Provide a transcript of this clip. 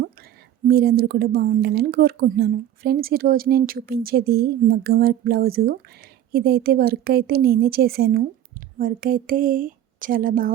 మీరందరూ కూడా బాగుండాలని కోరుకుంటున్నాను. ఫ్రెండ్స్, ఈరోజు నేను చూపించేది మగ్గం వర్క్ బ్లౌజు. ఇదైతే వర్క్ అయితే నేనే చేశాను. వర్క్ అయితే చాలా బాగా.